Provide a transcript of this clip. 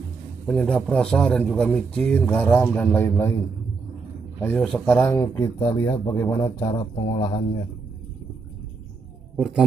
penyedap rasa dan juga micin, garam, dan lain-lain. Ayo sekarang kita lihat bagaimana cara pengolahannya. Pertama.